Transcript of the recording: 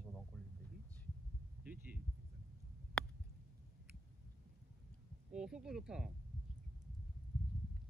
난 걸린데. 재밌지? 오, 속도 좋다.